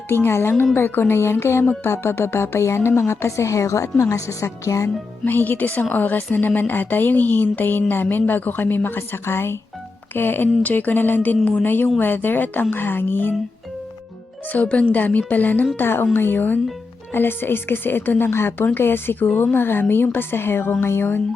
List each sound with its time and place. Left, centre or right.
0.1 s speech: left
0.5 s a woman's voice: left
5.2 s a woman's voice: left
9.0 s a woman's voice: left
10.6 s a woman's voice: left
14.5 s a woman's voice: left
18.3 s a woman's voice: left